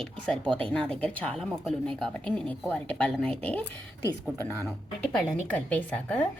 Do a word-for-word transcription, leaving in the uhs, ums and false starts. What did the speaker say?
సరిపోతాయి. నా దగ్గర చాలా మొక్కలు ఉన్నాయి కాబట్టి నేను ఎక్కువ అరటి పళ్ళను అయితే తీసుకుంటున్నాను. అరటి పళ్ళని కలిపేశాక.